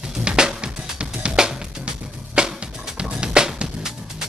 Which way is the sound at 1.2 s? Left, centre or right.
Centre.